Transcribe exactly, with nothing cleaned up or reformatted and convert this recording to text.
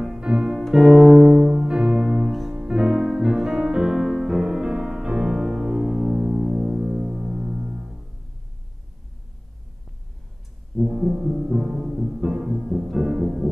(no speech)